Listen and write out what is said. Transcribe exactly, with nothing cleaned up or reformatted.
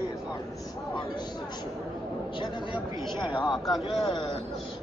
二十二十四尺，现在这些避险的哈，感觉。